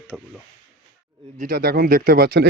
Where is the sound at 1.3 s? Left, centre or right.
Right.